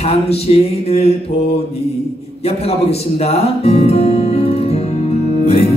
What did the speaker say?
당신을 보니. 옆에 가보겠습니다.